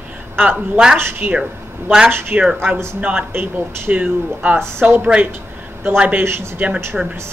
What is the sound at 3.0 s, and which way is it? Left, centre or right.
Speech, right.